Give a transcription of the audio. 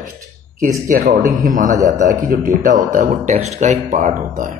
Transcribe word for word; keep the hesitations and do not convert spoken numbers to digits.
कि इसके अकॉर्डिंग ही माना जाता है कि जो डेटा होता है वो टेक्स्ट का एक पार्ट होता है।